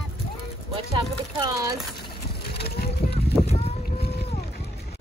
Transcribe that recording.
Watch out for the cars.